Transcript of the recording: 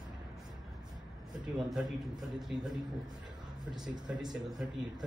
31, 32, 33, 34, 36, 37, 38.